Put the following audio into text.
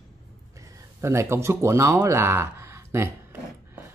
Cái này công suất của nó là này.